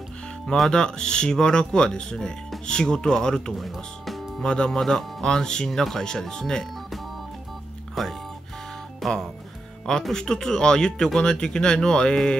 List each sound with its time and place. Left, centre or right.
0.7 s speech: centre
3.5 s speech: centre
4.4 s speech: centre
8.0 s speech: centre
9.0 s music: centre
10.1 s speech: centre